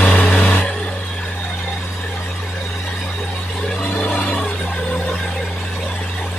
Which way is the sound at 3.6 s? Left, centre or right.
Centre.